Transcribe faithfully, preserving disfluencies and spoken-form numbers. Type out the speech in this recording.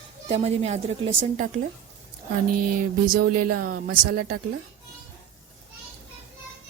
त्यामध्ये मी अद्रक लसण टाकलं आणि भिजवलेला मसाला टाकला.